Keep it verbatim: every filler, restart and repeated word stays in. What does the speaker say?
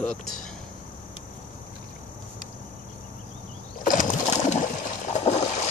Hooked.